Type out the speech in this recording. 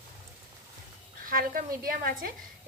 হালকা মিডিয়াম আছে।